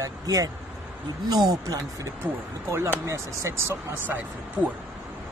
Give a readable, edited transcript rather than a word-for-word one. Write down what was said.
Again, with no plan for the poor. Look how long mi a seh set something aside for the poor.